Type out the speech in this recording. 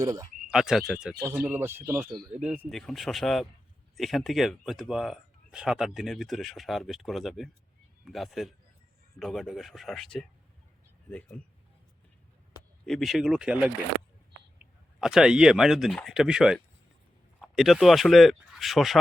ধরে যায়। আচ্ছা আচ্ছা আচ্ছা আচ্ছা। পছন্দ বা শীতে নষ্ট হয়ে যায়। এটা হচ্ছে। দেখুন শশা এখান থেকে হয়তো বা 7-8 দিনের ভিতরে শশা হারভেস্ট করা যাবে। গাছের ডগা ডগা শশা আসছে, দেখুন। এই বিষয়গুলো খেয়াল রাখবেন। আচ্ছা মাইনুদ্দিন, একটা বিষয়, এটা তো আসলে শশা।